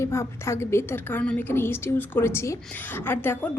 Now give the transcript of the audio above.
ভাব থাকবে, তার কারণ আমি এখানে ইস্ট ইউজ করেছি। আর দেখো।